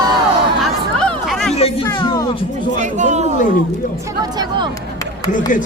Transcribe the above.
쓰레기 치우고 청소하는 건 물론이고요. 최고 최고. 그렇게.